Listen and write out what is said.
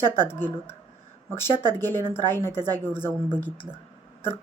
शेतात गेलोत. मग शेतात गेल्यानंतर आईनं त्या जागेवर जाऊन बघितलं तर.